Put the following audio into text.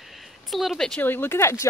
It's a little bit chilly. Look at that